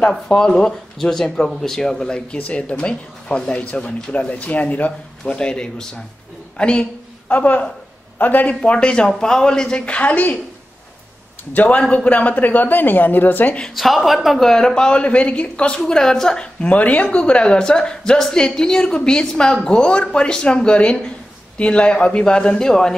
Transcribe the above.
फल हो जो चाहिँ प्रभुको सेवाको लागि के छ, एकदमै फलदायी छ भन्ने कुरालाई चाहिँ यहाँनिर बताइरहेको छ। अनि अब अगाडि पढ्दै जाउँ। पावलले चाहिँ खालि जवानको कुरा मात्रै गर्दैन, यहाँनिर चाहिँ 6 पदमा गएर पावलले फेरि के कसको कुरा गर्छ? मरियमको कुरा गर्छ, जसले तिनीहरूको बिचमा घोर परिश्रम गरिन्, तिनलाई अभिवादन दियो। अनि।